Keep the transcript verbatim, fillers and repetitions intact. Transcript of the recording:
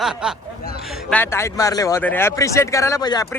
नाही, टाईट मारले भाऊ त्याने. अप्रिशिएट करायला पाहिजे.